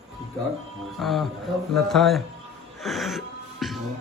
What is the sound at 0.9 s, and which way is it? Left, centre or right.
A man's voice, centre.